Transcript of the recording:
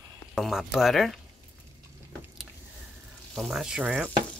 On my butter, on my shrimp.